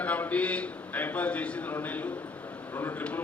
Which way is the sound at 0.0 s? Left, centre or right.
Centre.